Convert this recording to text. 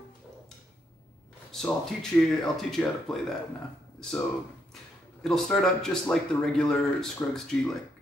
So I'll teach you how to play that now. So it'll start out just like the regular Scruggs G lick.